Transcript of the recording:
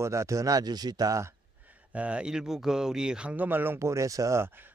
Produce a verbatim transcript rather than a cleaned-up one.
보다 더 나아질 수 있다. 어, 일부 그 우리 황금알 농법을 해서.